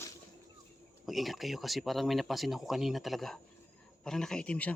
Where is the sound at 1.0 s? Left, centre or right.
Centre.